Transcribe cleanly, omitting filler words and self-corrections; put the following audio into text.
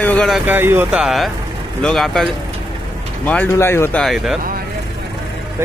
वगैरह का ही होता है, लोग आता, माल ढुलाई होता है इधर। तो।